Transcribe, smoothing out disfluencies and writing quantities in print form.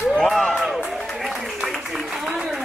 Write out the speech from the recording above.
Wow. It's an honor.